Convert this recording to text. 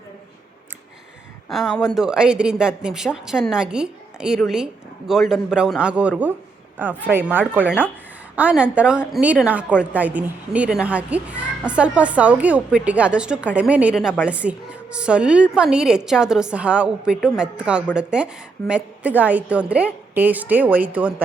ಒಂದು 5ರಿಂದ 10 ನಿಮಿಷ ಚೆನ್ನಾಗಿ ಈರುಳ್ಳಿ ಗೋಲ್ಡನ್ ಬ್ರೌನ್ ಆಗೋವರೆಗೂ ಫ್ರೈ ಮಾಡ್ಕೊಳ್ಳೋಣ. ಆ ನಂತರ ನೀರನ್ನು ಹಾಕ್ಕೊಳ್ತಾ ಇದ್ದೀನಿ. ನೀರನ್ನು ಹಾಕಿ ಸ್ವಲ್ಪ ಸಾವಿಗೆ ಉಪ್ಪಿಟ್ಟಿಗೆ ಆದಷ್ಟು ಕಡಿಮೆ ನೀರನ್ನು ಬಳಸಿ. ಸ್ವಲ್ಪ ನೀರು ಹೆಚ್ಚಾದರೂ ಸಹ ಉಪ್ಪಿಟ್ಟು ಮೆತ್ತಗಾಗ್ಬಿಡುತ್ತೆ. ಮೆತ್ತಗಾಯಿತು ಅಂದರೆ ಟೇಸ್ಟೇ ಹೋಯ್ತು ಅಂತ.